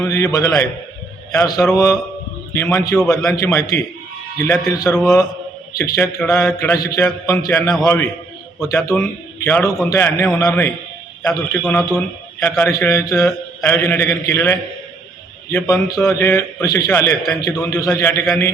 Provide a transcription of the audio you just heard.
जे बदल आहेत, या सर्व नियमांची व बदलांची माहिती जिल्ह्यातील सर्व शिक्षक, क्रीडा शिक्षक, पंच यांना व्हावी व त्यातून खेळाडू कोणताही अन्याय होणार नाही या दृष्टिकोनातून या कार्यशाळेचं आयोजन या ठिकाणी केलेलं आहे. जे पंच, जे प्रशिक्षक आले आहेत, त्यांची 2 दिवसाची या ठिकाणी.